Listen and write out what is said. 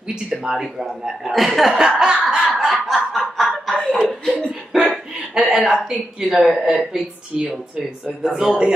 We did the Mardi Gras on that now. And I think, you know, it beats teal too. So there's all the